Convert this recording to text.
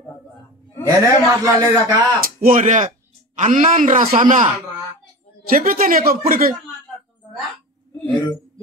నేనేం మాట్లాడలేదాకా. ఓరే అన్నాను రా స్వామి, చెప్పితే నీకు ఇప్పుడు. మీరు.